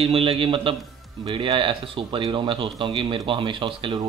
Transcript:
मुझे लगी मतलब भेड़िया ऐसे सुपर हीरो, मैं सोचता हूँ कि मेरे को हमेशा उसके लिए।